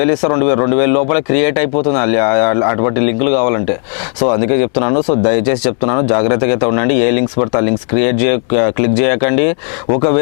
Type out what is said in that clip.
ఇస్తారు, 2000 లోపల క్రియేట్ అయిపోతుంది అటువంటి లింకులు కావాలంటే. సో అందుకే చెప్తున్నాను. సో దయచేసి చెప్తున్నాను, జాగ్రత్తగా అయితే ఉండండి. ఏ లింక్స్ పడితే ఆ లింక్స్ క్లిక్ చేయకండి. ఒకవేళ.